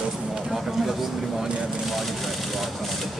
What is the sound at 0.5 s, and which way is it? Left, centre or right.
Speech, centre.